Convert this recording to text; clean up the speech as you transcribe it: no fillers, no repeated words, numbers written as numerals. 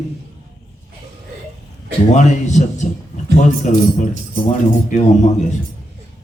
તો વાણી એ સત્સંગ ખોજ કરવી પડે તો વાણી હું કહેવા માંગે છે.